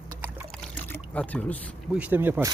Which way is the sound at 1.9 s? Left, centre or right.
Centre.